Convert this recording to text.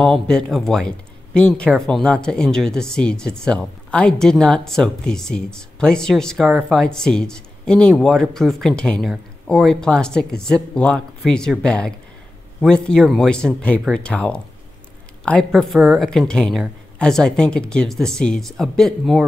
Small bit of white, being careful not to injure the seeds itself. I did not soak these seeds. Place your scarified seeds in a waterproof container or a plastic Ziploc freezer bag with your moistened paper towel. I prefer a container as I think it gives the seeds a bit more